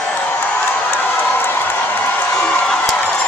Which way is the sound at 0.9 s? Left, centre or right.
Left.